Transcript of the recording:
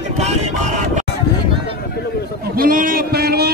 फुलाना पहलवान।